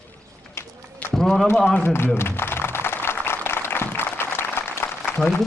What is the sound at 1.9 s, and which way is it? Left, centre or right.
Applause, left.